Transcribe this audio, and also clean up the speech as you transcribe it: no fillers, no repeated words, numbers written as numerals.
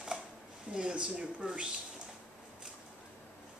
Yeah, it's in your purse.